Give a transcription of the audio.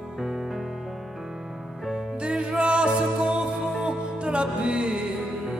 Déjà se confond de l'abîme.